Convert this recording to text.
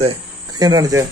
കൈ കാണിച്ചേ.